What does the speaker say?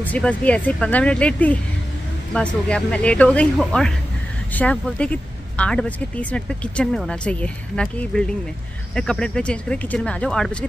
दूसरी बस भी ऐसे ही 15 मिनट लेट थी, बस हो गया, अब मैं लेट हो गई हूँ। और शेफ बोलते हैं कि 8:30 पे किचन में होना चाहिए, ना कि बिल्डिंग में। मैं कपड़े वपड़े चेंज करके किचन में आ जाओ, आठ बज के।